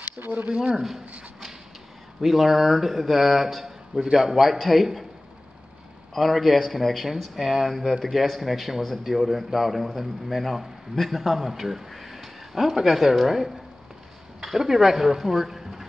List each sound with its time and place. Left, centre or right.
0.5 s speech: right
2.2 s a man's voice: centre
6.1 s a man's voice: centre